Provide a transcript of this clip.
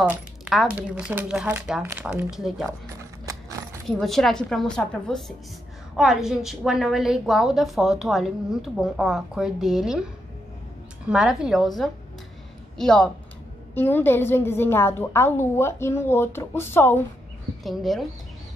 Ó, abre, você não precisa rasgar. Olha que legal. Enfim, vou tirar aqui pra mostrar pra vocês. Olha, gente, o anel ele é igual ao da foto, olha, muito bom. Ó, a cor dele, maravilhosa. E, ó, em um deles vem desenhado a lua e no outro o sol, entenderam?